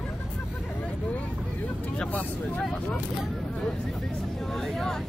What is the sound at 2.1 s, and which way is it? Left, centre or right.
Speech, left.